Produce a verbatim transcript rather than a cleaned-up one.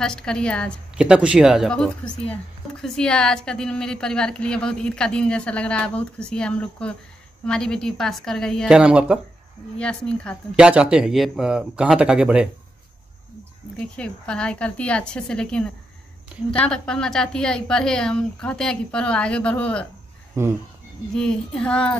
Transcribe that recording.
First करी है आज। कितना खुशी है आज आपको? बहुत खुशी है, बहुत खुशी है। आज का दिन मेरे परिवार के लिए बहुत ईद का दिन जैसा लग रहा है। बहुत खुशी है हम लोग को, हमारी बेटी पास कर गई है। क्या नाम है आपका? यास्मीन खातून। क्या चाहते हैं ये कहाँ तक आगे बढ़े? देखिए, पढ़ाई करती है अच्छे से, लेकिन जहाँ तक पढ़ना चाहती है पढ़े। हम कहते हैं कि पढ़ो, आगे बढ़ो। जी हाँ।